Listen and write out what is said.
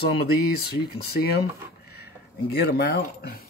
Some of these so you can see them and get them out.